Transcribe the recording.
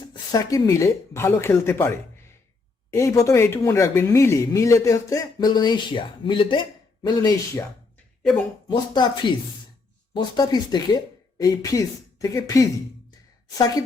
সাকিব মিলে ভালো খেলতে পারে। এই প্রথমে এইটুকু মনে রাখবেন, মিলেতে হচ্ছে মেলানেশিয়া, মিলেতে মেলানেশিয়া। এবং মোস্তাফিজ, মোস্তাফিজ থেকে এই ফিজ থেকে ফিজি। সাকিব।